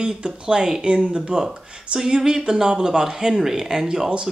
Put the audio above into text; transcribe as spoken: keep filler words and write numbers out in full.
Read the play in the book. So you read the novel about Henry and you also